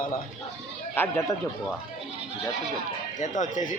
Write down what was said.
కాదు, జత చెప్పు, జత చెప్పు. జత వచ్చేసి.